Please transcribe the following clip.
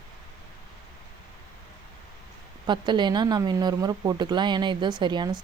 பத்தலைன்னா நம்ம இன்னொரு முறை போட்டுக்கலாம். ஏன்னா இதுதான் சரியான.